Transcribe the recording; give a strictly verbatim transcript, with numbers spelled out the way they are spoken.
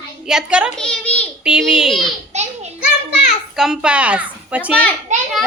યાદ કરો. TV. Compass. પછી?